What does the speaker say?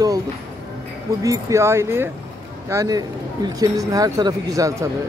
Olduk. Bu büyük bir aileye, yani ülkemizin her tarafı güzel tabii.